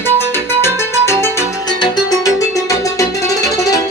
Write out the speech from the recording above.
(no speech)